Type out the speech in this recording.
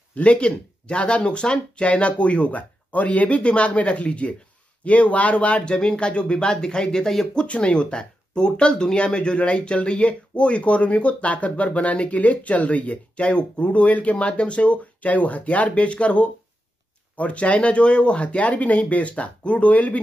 लेकिन ज्यादा नुकसान चाइना को ही होगा। और ये भी दिमाग में रख लीजिए, ये वार वार जमीन का जो विवाद दिखाई देता है ये कुछ नहीं होता है। टोटल दुनिया में जो लड़ाई चल रही है वो इकोनॉमी को ताकतवर बनाने के लिए चल रही है, चाहे वो क्रूड ऑयल के माध्यम से हो, चाहे वो हथियार बेचकर हो। और चाइना जो है वो हथियार भी नहीं बेचता, क्रूड ऑयल भी।